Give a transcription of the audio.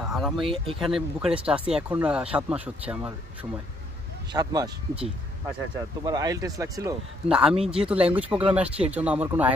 আর আমি এখানে বুখারেস্টে আসি এখন 7 মাস হচ্ছে আমার সময়। 7 মাস? জি। আচ্ছা আচ্ছা, তোমার আইএলটিএস লাগছিল? না, আমি যেহেতু ল্যাঙ্গুয়েজ প্রোগ্রামে আসছি এর জন্য আমার কোনো।